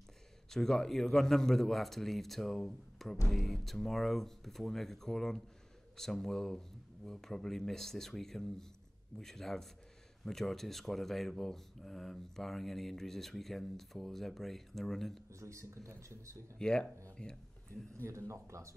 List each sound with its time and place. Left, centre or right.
0.5 s speech: centre
15.3 s speech: right
16.5 s speech: centre
17.9 s speech: right